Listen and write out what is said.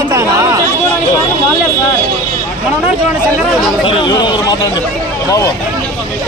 చచ్చిపోవడానికి కారణం వాళ్ళే సార్. మన ఉన్నారు చూడండి శంకరావు. సరే, ఎవరో ఒకరు మాట్లాడండి బాబు.